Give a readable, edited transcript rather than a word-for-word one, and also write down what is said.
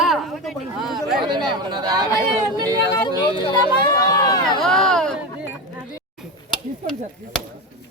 తీసుకోండి సార్.